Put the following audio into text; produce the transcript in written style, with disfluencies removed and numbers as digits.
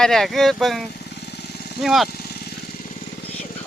แต่คือเบิ่ง มีฮอด